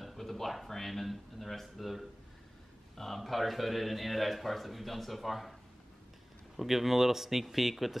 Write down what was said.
With the black frame and the rest of the powder coated and anodized parts that we've done so far. We'll give them a little sneak peek with the